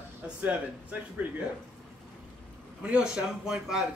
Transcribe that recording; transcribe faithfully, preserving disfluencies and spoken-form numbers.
A seven. It's actually pretty good. I'm gonna go seven point five.